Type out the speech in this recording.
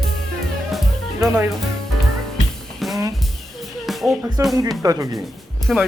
일어나, 일어나. 응. 백설공주 있다, 저기. 시은아.